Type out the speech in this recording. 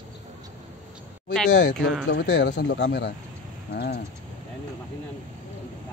Wite, delok wite, rasa delok kamera. Nah. Ya ini Mas ini.